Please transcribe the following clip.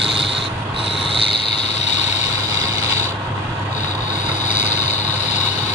(no speech)